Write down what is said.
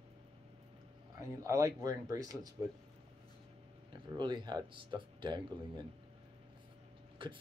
I like wearing bracelets, but never really had stuff dangling and could.